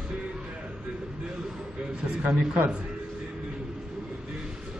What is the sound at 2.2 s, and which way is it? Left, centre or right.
Speech, centre.